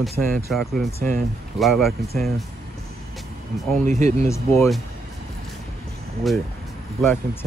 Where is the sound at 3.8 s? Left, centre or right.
Right.